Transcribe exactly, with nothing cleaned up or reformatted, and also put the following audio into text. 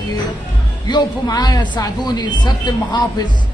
يقفوا معايا، يساعدوني سيادة المحافظ.